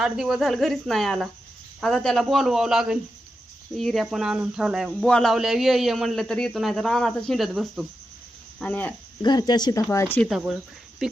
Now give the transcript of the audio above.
8 दिवस झाले घरीच नाही आला. आता त्याला बोलवावं लागेल. इऱ्या पण आणून ठेवलाय. बोलावल्या ये ये म्हणलं तर येतो, नाही तर रानातच हिंडत बसतो. आणि घरच्या सीताफळ सीताफळ. पीक.